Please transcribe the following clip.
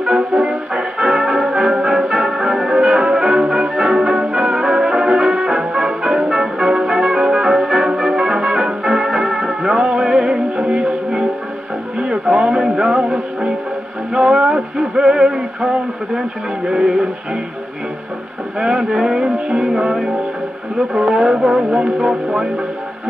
Now ain't she sweet? See her coming down the street. Now I ask you very confidentially, ain't she sweet? And ain't she nice? Look her over once or twice.